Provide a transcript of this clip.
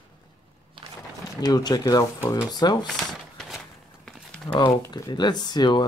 You check it out for yourselves. Okay, let's see what